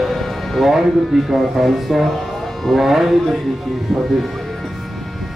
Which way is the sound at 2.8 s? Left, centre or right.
Centre.